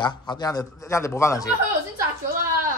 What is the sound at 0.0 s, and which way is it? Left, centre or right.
Speech, centre.